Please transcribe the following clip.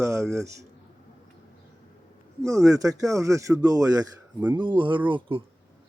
Зав'язь. Ну, не така вже чудова, як минулого року.